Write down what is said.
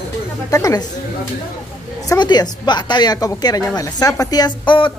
Tacones. Zapatillas. Va, está bien, como quieran llamarlas. Zapatillas o